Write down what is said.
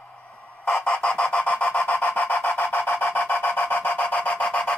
(no speech)